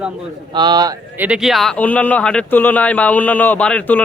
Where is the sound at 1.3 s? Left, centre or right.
Centre.